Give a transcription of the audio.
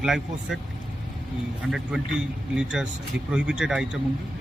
Glyphosate ఈ 120 litres the prohibited item ఉంది.